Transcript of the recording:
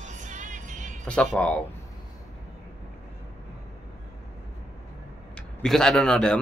First of all, because I don't know them.